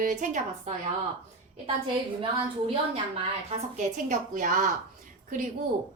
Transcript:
챙겨봤어요. 일단 제일 유명한 조리원 양말 5개 챙겼고요. 그리고